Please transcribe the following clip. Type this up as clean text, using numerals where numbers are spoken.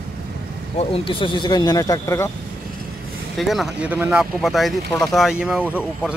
और 2900 सीसी का इंजन है ट्रैक्टर का, ठीक है ना। ये तो मैंने आपको बताई थी। थोड़ा सा ये मैं उसे ऊपर से।